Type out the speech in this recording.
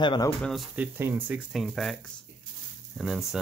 Haven't opened those 15 and 16 packs. And then some.